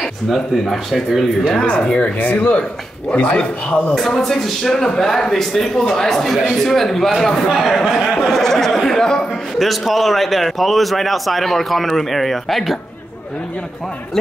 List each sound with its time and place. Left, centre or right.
0.0 s a man's voice: centre
1.7 s speech: left
2.1 s speech: left
3.1 s speech: left
3.9 s a man's voice: centre
9.6 s a man's voice: centre